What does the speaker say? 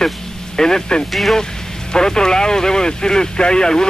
En ese sentido. Por otro lado, debo decirles que hay algunos